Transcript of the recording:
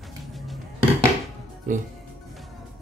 Nih.